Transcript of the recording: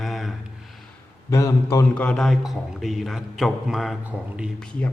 เริ่มต้นก็ได้ของดีแล้วจบมาของดีเพียบ